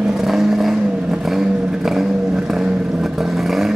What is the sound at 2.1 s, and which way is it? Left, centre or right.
Vehicle, centre.